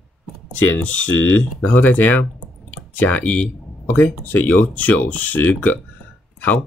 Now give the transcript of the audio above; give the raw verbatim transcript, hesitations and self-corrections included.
减十，然后再怎样？加一，OK，所以有九十个。好。